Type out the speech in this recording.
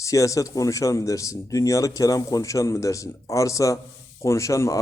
Siyaset konuşan mı dersin? Dünyalık kelam konuşan mı dersin? Arsa konuşan mı?